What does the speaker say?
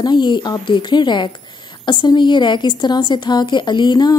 ना ये आप देख रहे हैं रैक, असल में ये रैक इस तरह से था कि अली ना।